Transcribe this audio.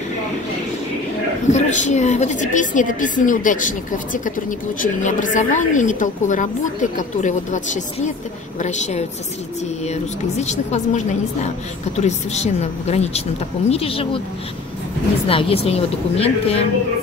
Короче, вот эти песни, это песни неудачников, те, которые не получили ни образования, ни толковой работы, которые вот 26 лет вращаются среди русскоязычных, возможно, я не знаю, которые совершенно в ограниченном таком мире живут. Не знаю, есть ли у него документы.